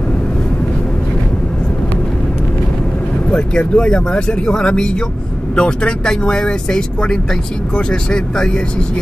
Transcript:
Cualquier duda, llamar a Sergio Jaramillo, 239-645-6017.